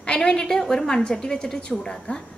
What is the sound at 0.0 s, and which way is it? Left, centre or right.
A woman's voice, centre.